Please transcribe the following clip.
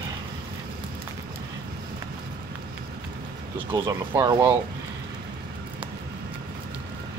This goes on the firewall.